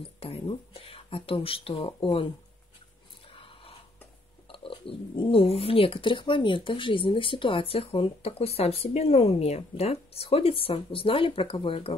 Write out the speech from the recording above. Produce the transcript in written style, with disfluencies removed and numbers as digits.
Тайну о том, что он, ну, в некоторых моментах, в жизненных ситуациях он такой сам себе на уме, да, сходится, узнали, про кого я говорю?